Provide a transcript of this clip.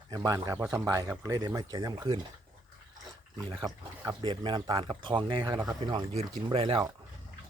แม่บ้านครับว่าสำบายครับก็เลยได้มาเกี่ยวย่ำขึ้น นี่แหละครับอัปเดตแม่น้ำตาลครับทองง่ายครับแล้วครับพี่น้องยืนกินไม่ได้แล้ว